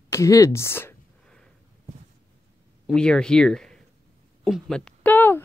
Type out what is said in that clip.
Kids, we are here. Oh my god.